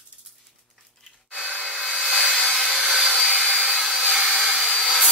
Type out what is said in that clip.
(no speech)